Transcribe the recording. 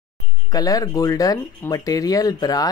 Colour golden, material brass.